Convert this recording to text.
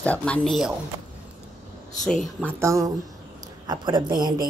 Up my nail. See, my thumb. I put a Band-Aid.